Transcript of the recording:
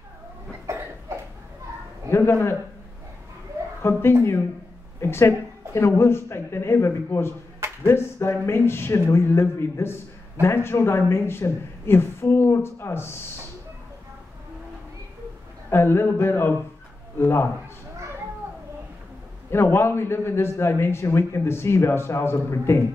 You're going to continue, except in a worse state than ever, because this dimension we live in, this natural dimension, affords us a little bit of lies. You know, while we live in this dimension, we can deceive ourselves and pretend.